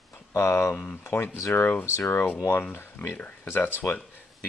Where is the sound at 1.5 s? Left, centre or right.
Left.